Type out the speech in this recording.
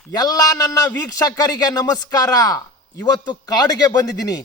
ಎಲ್ಲ ನನ್ನ ವೀಕ್ಷಕರಿಗೆ ನಮಸ್ಕಾರ. ಇವತ್ತು ಕಾಡಿಗೆ ಬಂದಿದ್ದೀನಿ.